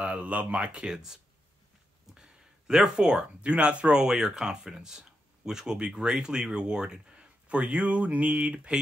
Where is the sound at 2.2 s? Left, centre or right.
Centre.